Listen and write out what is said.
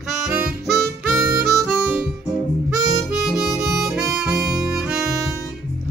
(no speech)